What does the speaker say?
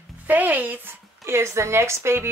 Faith is the next baby